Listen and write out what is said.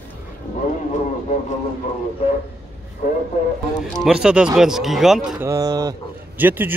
Mercedes Benz Gigant 700.